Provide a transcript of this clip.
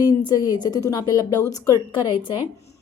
Inch घ्यायचं, तिथून आपल्याला ब्लाऊज कट करायचा आहे.